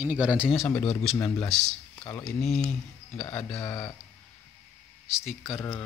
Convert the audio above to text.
Ini garansinya sampai 2019. Kalau ini nggak ada stiker.